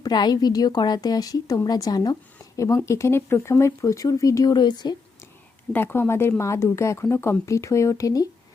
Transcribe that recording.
প্রায় ভিডিও করাতে আসি, তোমরা জানো। এবং এখানে প্রথমের প্রচুর ভিডিও রয়েছে। দেখো আমাদের মা দুর্গা এখনও কমপ্লিট হয়ে ওঠেনি।